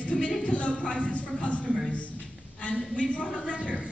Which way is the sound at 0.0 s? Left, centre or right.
Left.